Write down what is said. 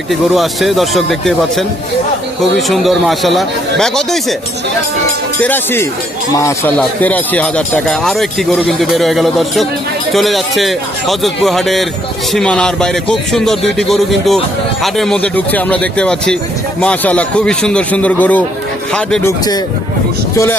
একটি গরু আসছে দর্শক দেখতে পাচ্ছেন, খুবই সুন্দর মাশাআল্লাহ। ভাই কত হয়েছে? 83। মাশাআল্লাহ, 83,000 টাকায় আরো একটি গরু কিন্তু বের হয়ে গেল দর্শক, চলে যাচ্ছে হযরতপুর হাটের সীমানার বাইরে। খুব সুন্দর দুইটি গরু কিন্তু হাটের মধ্যে ঢুকছে, আমরা দেখতে পাচ্ছি মাশাআল্লাহ, খুবই সুন্দর সুন্দর গরু হাটে ঢুকছে, চলে।